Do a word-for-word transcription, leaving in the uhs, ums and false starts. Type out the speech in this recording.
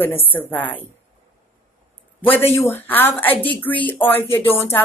Gonna survive. Whether you have a degree or if you don't have.